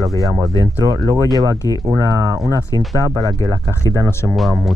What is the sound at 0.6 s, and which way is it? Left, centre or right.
Speech, right.